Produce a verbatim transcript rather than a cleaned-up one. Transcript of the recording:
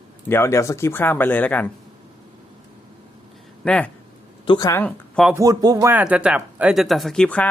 เดี๋ยวเดี๋ยว skip ข้ามไปเลยแล้วกัน แน่ ทุกครั้งพอพูดปุ๊บว่าจะจับ เอ้ยจะจะ skip ข้าม